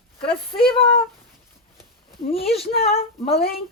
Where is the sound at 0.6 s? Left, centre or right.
Centre.